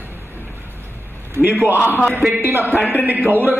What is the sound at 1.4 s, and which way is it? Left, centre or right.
A man's voice, right.